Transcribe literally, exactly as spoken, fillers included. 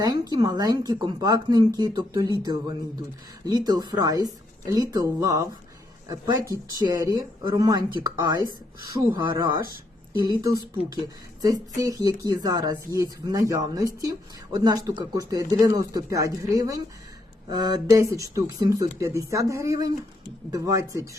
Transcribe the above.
Маленькі, маленькі, компактненькі, тобто Little вони йдуть. Little Fries, Little Love, Petite Cherry, Romantic Ice, Sugar Rush і Little Spooky. Це з цих, які зараз є в наявності. Одна штука коштує дев'яносто п'ять гривень, е, десять штук сімсот п'ятдесят гривень, двадцять.